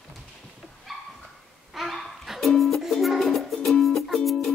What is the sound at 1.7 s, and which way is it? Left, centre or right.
Music, centre.